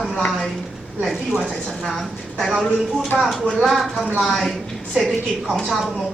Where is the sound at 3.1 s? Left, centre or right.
Centre.